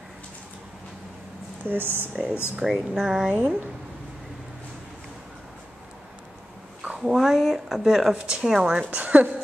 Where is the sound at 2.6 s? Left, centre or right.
Centre.